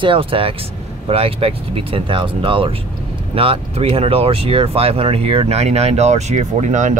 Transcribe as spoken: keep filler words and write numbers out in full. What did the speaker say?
Sales tax, but I expect it to be ten thousand dollars. Not three hundred dollars here, five hundred dollars here, ninety-nine dollars here, forty-nine dollars.